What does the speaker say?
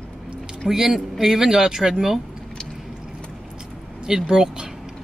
We even got a treadmill. It broke.